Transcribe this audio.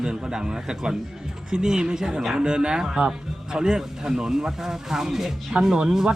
เดินก็ดังนะแต่ก่อนที่นี่ไม่ใช่ถนนคนเดินนะ ครับ เขาเรียกถนนวัฒนธรรม ถนนวั